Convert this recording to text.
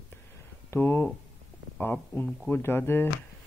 तो आप उनको ज़्यादा।